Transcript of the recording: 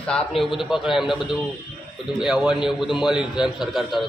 સાપ ને એવું બધું પકડે, એમને બધું એવોર્ડ ને એવું બધું મળ્યું છે એમ સરકાર તરફ.